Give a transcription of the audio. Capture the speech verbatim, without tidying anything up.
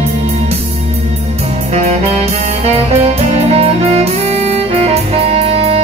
(no speech)